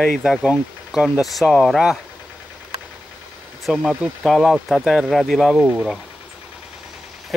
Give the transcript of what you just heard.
Gaeta con Sora, insomma tutta l'alta terra di lavoro. E